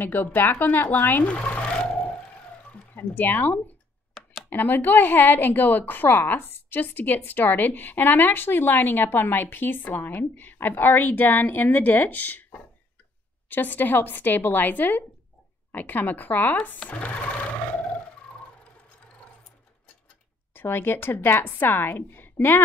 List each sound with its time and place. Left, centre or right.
0.0 s speech: left
4.1 s a sound: centre
4.5 s a woman's voice: left
20.5 s a woman's voice: left